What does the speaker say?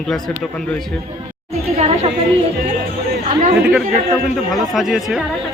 গ্লাসের দোকান রয়েছে। এদিকের গেটটাও কিন্তু ভালো সাজিয়েছে।